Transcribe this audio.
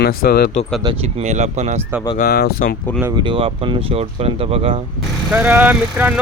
नसता तर तो कदाचित मेला पण असता. बघा, संपूर्ण व्हिडिओ आपण शेवटपर्यंत बघा. तर मित्रांनो.